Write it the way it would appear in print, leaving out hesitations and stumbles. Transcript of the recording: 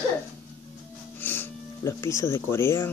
Los pisos de Corea.